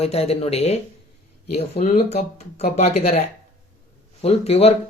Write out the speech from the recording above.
ಹೋಯ್ತಾ ಇದ್ದೀನಿ ನೋಡಿ. ಈಗ ಫುಲ್ ಕಬ್ಬು ಹಾಕಿದ್ದಾರೆ, ಫುಲ್ ಪ್ಯೂರ್.